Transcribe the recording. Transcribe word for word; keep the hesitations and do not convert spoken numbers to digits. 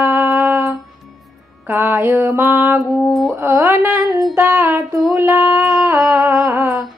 काय मागू अनंता तुला.